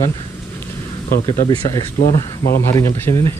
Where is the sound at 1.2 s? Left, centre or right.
Left.